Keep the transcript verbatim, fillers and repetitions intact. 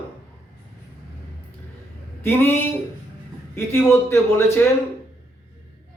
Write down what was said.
তিনি ইতিমধ্যে বলেছেন।